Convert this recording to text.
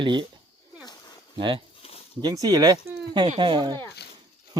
หลี ไหนยังซี่เลย เนี่ยเยอะเลยอ่ะ